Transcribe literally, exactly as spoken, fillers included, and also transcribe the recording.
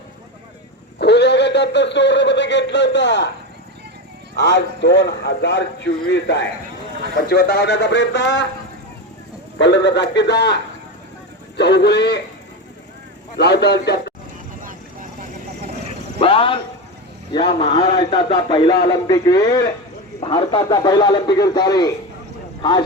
खुल्या गटात सुवर्ण पदक घेतलं होतं. आज दोन हजार चोवीस आहे. पंचवता लावण्याचा प्रयत्न बलवंत ताकदीचा चौगुले लावतात त्या. पण या महाराष्ट्राचा पहिला ऑलिम्पिक वीर, भारताचा पहिला ऑलिम्पिक वीर, सॉरी, हा.